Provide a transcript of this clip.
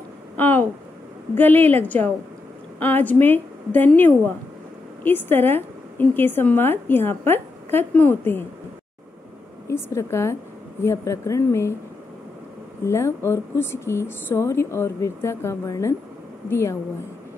आओ गले लग जाओ, आज मैं धन्य हुआ। इस तरह इनके संवाद यहाँ पर खत्म होते हैं। इस प्रकार यह प्रकरण में लव और कुश की शौर्य और वीरता का वर्णन दिया हुआ है।